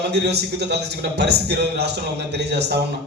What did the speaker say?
మంది ఈరోజు సిగ్గుతో తలదించుకున్న పరిస్థితి ఈరోజు రాష్ట్రంలో ఉందని తెలియజేస్తా ఉన్నా.